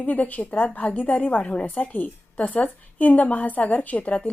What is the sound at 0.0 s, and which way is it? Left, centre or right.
A woman's voice, left.